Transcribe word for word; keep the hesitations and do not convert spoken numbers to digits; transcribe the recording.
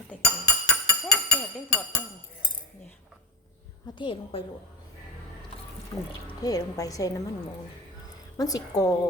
แต่แซ่บแซ่บได้ทอดแป้งเนี่ย เอาเทลงไปโหลด เทลงไปใส่น้ำมันหมู มันสิกรอบ.